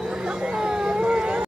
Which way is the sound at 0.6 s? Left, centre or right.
Centre.